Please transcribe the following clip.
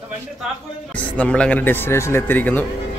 നമ്മളങ്ങനെ ഡെസ്റ്റിനേഷനിൽ എത്തിയിരിക്കുന്നു.